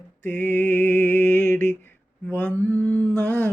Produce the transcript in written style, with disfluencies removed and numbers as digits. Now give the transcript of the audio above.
തേടി വന്ന.